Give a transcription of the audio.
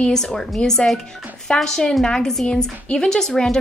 Or music, or fashion, magazines, even just random